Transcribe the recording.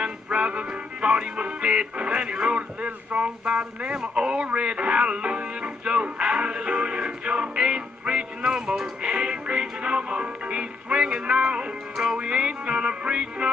And brothers thought he was dead. Then he wrote a little song by the name of Old Red Hallelujah Joe. Hallelujah Joe. Ain't preaching no more. Ain't preaching no more. He's swinging now, so he ain't gonna preach no.